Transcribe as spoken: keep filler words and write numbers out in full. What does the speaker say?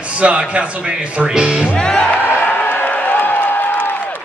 It's uh, Castlevania three.